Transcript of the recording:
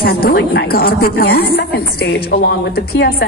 Satu ke orbitnya. Second stage, along with the PSN.